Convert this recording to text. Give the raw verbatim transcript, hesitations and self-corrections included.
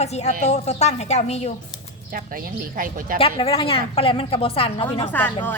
สิเอาโตโตตั้งให้เจ้ามีอยู่ จับก็ยังดีใครก็จับ จับแล้วเวลาหยางไปแล้วมันกระโบสันเนาะพี่น้องจับ บ่